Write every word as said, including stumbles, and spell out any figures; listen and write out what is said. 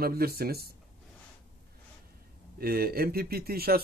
Kullanabilirsiniz. E, M P P T şarj.